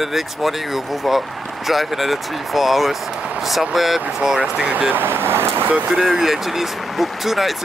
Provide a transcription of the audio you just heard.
The next morning we'll move out, drive another 3-4 hours somewhere before resting again. So today we actually booked 2 nights.